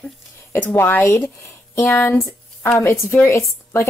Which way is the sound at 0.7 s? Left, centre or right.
Left.